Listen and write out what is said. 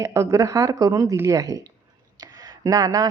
अग्रहार करून दिली आहे. नाना.